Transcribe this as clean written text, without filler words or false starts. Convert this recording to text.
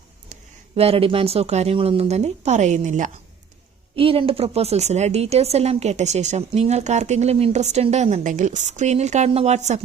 വേറെ ഡിമാൻഡ്സോ കാര്യങ്ങളൊന്നും തന്നെ പറയുന്നില്ല. ഈ രണ്ട് പ്രപ്പോസൽസിലെ ഡീറ്റെയിൽസ് എല്ലാം കേട്ട ശേഷം നിങ്ങൾക്ക് ആർക്കെങ്കിലും ഇൻട്രസ്റ്റ് ഉണ്ട് എന്നുണ്ടെങ്കിൽ സ്ക്രീനിൽ കാണുന്ന വാട്സാപ്പ്